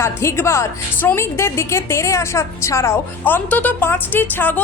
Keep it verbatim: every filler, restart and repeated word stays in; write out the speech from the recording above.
একাধিকবার শ্রমিকদের দিকে তেড়ে আসা ছাড়াও অন্তত পাঁচটি ছাগল।